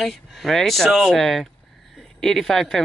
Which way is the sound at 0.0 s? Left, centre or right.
Centre.